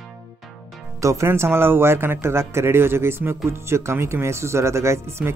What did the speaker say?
तो फ्रेंड्स हमारा wire connector रख कर रेडी हो चुका है। इसमें कुछ कमी की महसूस हो रहा था गाइस, इसमें।